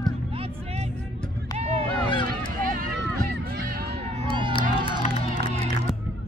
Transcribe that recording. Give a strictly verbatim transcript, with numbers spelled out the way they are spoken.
That's it.